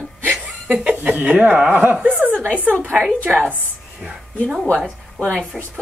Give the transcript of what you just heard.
Yeah. This is a nice little party dress. Yeah. You know what? When I first put